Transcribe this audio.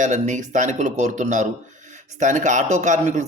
స్థానికులు కోరుతున్నారు. స్థానిక ఆటో కార్మికులు.